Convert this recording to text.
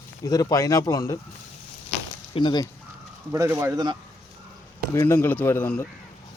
ഇതൊരു പൈനാപ്പിളുണ്ട്. പിന്നെ ദേ ഇവിടെ ഒരു വഴുതന വീണ്ടും കിളുത്ത് വരുന്നുണ്ട്.